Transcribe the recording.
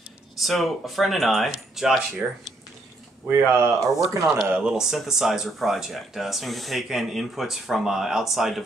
So a friend and I, Josh here, we are working on a little synthesizer project, so we can take in inputs from outside.